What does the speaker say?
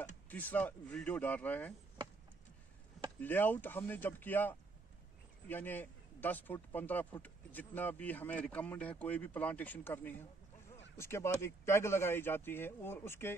तीसरा वीडियो डाल रहे हैं। लेआउट हमने जब किया, यानी 10 फुट 15 फुट जितना भी हमें रिकमेंड है कोई भी प्लांटेशन करनी है, उसके बाद एक पैग लगाई जाती है और उसके।